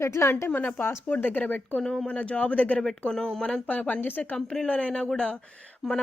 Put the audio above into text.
ఎట్లా అంటే మన పాస్పోర్ట్ దగ్గర పెట్టుకోనో, మన జాబ్ దగ్గర పెట్టుకోనో, మనం పనిచేసే కంపెనీలోనైనా కూడా మనం.